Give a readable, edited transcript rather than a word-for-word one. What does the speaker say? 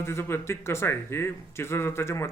त्याचं प्रतीक कसं आहे हे चित्ररथाच्या.